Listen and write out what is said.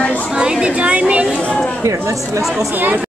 Buy the diamond. Here, let's go. So